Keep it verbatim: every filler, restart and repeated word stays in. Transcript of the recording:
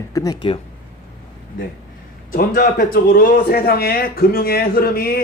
끝낼게요. 네. 전자화폐 쪽으로 세상의 금융의 흐름이.